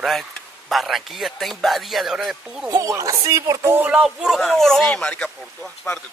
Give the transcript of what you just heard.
Barranquilla está invadida de ahora de puro jugo de borojó. Sí, por todos lados, puro jugo de borojó. Sí, marica, por todas partes.